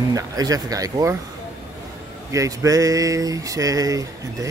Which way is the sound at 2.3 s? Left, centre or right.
Centre.